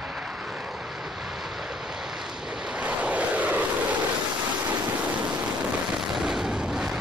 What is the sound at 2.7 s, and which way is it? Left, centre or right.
Vehicle, centre.